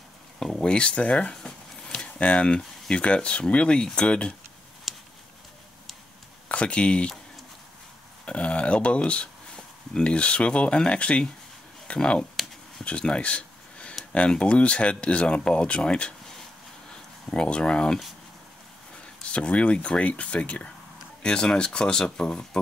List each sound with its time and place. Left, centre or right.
0.4 s speech: centre
1.9 s speech: left
4.9 s a sound: centre
6.5 s speech: left
8.3 s speech: left
12.8 s a sound: left
14.3 s speech: left
17.3 s speech: centre
19.2 s speech: left